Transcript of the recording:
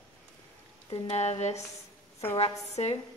The nervus thoraco.